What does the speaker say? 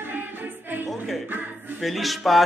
Ok. Feliz Páscoa.